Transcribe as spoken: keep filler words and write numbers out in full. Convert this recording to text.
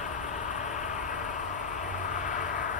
(no speech)